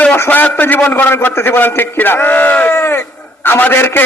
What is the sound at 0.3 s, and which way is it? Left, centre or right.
A man's voice, left.